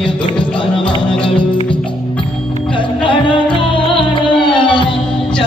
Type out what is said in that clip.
ದೊಡ್ಡ ಸ್ಥಾನಮಾನಗಳು. ಕನ್ನಡ ನಾಡ.